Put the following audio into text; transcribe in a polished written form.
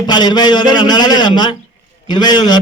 రూపాయలు 2500 అన్నాడా లేదమ్మా? 2500.